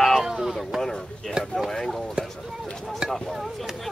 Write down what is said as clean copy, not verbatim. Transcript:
With a runner, you have no angle. That's tough.